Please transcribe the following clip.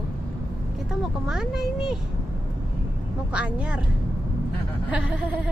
Kita mau kemana ini? Mau ke Anyer?